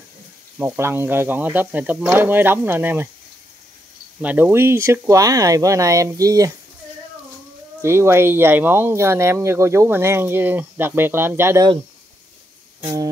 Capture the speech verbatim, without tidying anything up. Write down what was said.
Một lần rồi, còn cái túp này túp mới mới đóng rồi anh em ơi. Mà đuối sức quá rồi, bữa nay em chỉ chỉ quay vài món cho anh em như cô chú mình ăn, đặc biệt là anh chả đơn. À,